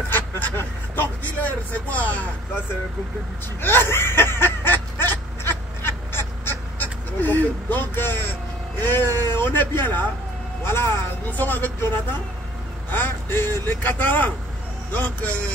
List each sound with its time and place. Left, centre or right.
0.6 s speech: left
3.6 s a sound: left
8.8 s speech: left
12.9 s speech: left